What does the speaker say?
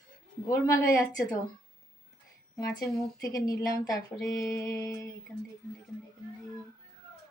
গোলমাল হয়ে যাচ্ছে তো। মাছের মুখ থেকে নিলাম, তারপরে এখান দিয়ে এখান দিয়ে এখান দিয়ে এখান দিয়ে।